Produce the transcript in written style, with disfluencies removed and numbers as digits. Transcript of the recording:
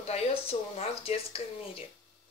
Продается у нас в детском мире.